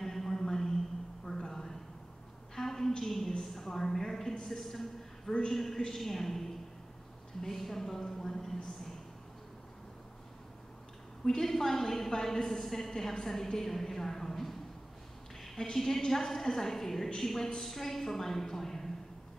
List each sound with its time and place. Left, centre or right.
0.0 s a sound: centre
3.0 s a woman's voice: centre
11.2 s a sound: centre
11.5 s a woman's voice: centre
12.4 s a woman's voice: centre
15.5 s a woman's voice: centre